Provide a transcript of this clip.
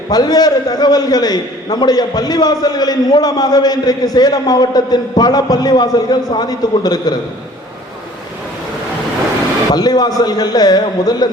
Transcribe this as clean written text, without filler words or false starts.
பல்வேறு தகவல்களை நம்முடைய பள்ளிவாசல்களின் மூலமாகவே இன்றைக்கு சேலம் மாவட்டத்தின் பல பள்ளிவாசல்கள் சாதித்துக் கொண்டிருக்கிறது. பள்ளிவாசல்கள்ல முதல்ல.